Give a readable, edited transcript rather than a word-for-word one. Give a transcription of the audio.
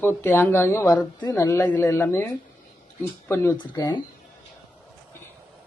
இப்போ தேங்காயும் வறுத்து நல்லா இதில் எல்லாமே மிக்ஸ் பண்ணி வச்சுருக்கேன்.